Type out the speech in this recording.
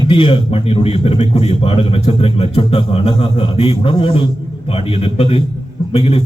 இந்திய மண்ணினுடைய பெருமைக்குரிய பாடக நட்சத்திரங்கள் அச்சொட்டாக அழகாக அதே உணர்வோடு பாடியது என்பது உண்மையிலே.